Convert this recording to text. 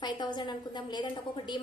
5,000 అనుకుందాం, లేదంటే ఒక్కొక్క.